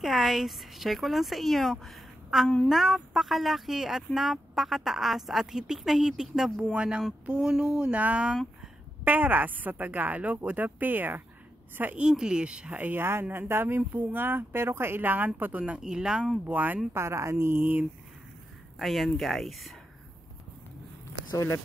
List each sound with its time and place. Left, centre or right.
0.0 s speech: centre; by 12.0 s right
12.0 s speech: centre
13.0 s speech: right; by 16.3 s centre
16.4 s speech: right
16.9 s speech: right
18.8 s speech: centre